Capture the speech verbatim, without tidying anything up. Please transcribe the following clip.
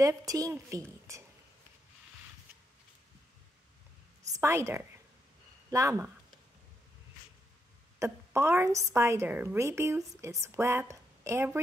Fifteen feet. Spider, llama. The barn spider rebuilds its web every.